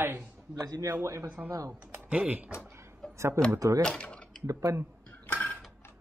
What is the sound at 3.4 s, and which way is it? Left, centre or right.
Speech, right.